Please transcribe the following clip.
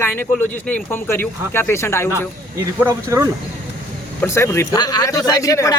ગાયનેકોલોજીસ્ટને inform કર્યું કે આ પેશન્ટ આવ્યું છે? એ રિપોર્ટ આપો કરો ને. પણ સાહેબ, રિપોર્ટ આ તો સાહેબ રિપોર્ટ.